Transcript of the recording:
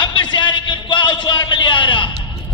پرسیاری کرد کوا ئەو 4 ملیارە؟